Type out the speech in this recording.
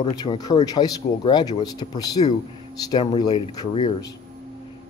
Order to encourage high school graduates to pursue STEM-related careers.